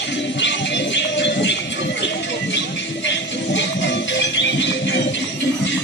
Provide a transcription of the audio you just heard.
(no speech)